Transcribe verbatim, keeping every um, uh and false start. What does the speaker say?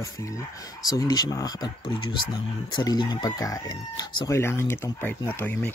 So, hindi siya makakapag-produce ng sarili niyang pagkain. So, kailangan niya itong part na to, yung may